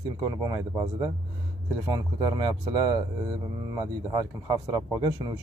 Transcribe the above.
Imkoni bo'lmaydi ba'zida. Telefonni ko'tarmayapsizlar, nima deydi, har kim xavfsirab qolgan, shuning uchun.